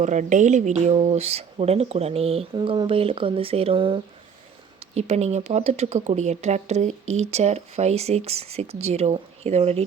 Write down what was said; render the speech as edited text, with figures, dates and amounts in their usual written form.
ஒரு daily videos உடனுக்குடனே உங்கள் மொபைலுக்கு வந்து சேரும். இப்போ நீங்கள் பார்த்துட்ருக்கக்கூடிய டிராக்டர் ஈச்சர் 5660. இதோட.